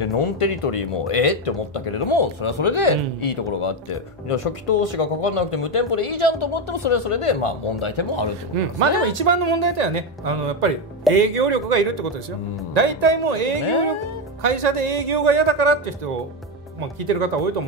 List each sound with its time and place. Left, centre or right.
0.0 s speech: left
8.5 s speech: right
9.0 s speech: right
17.0 s speech: right